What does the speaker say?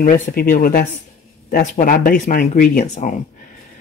Recipe Builder, that's what I base my ingredients on.